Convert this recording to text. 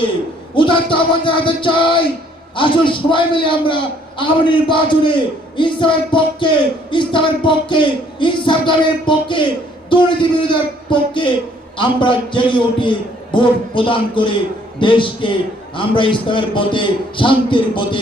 উদাত্ত আহ্বান জানাতে চাই, আসুন সবাই মিলে আমরা আগামী নির্বাচনে ইনসাফের পক্ষে, ইসলামের পক্ষে, ইনসাফকামীর পক্ষে, দুর্নীতি বিরোধের পক্ষে আমরা জেগে উঠি, ভোট প্রদান করে দেশকে আমরা ইসলামের পথে, শান্তির পথে।